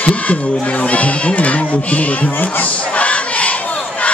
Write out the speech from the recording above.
Greco in there on the tackle, along with some other talents.